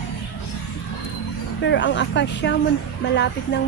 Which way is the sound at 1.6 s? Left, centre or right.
Centre.